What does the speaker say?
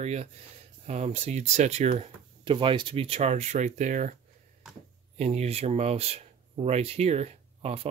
Area. So you'd set your device to be charged right there and use your mouse right here off.